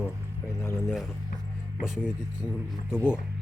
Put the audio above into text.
Kailangan na masulit itong tubo.